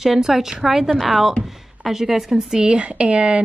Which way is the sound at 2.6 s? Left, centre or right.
Right.